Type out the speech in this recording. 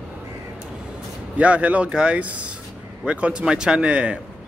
Yeah, hello guys, welcome to my channel.